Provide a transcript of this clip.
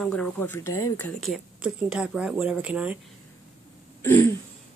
I'm gonna record for today because I can't freaking type right, whatever can I.